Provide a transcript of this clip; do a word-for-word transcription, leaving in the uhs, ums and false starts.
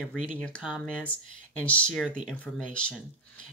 Reading your comments and share the information.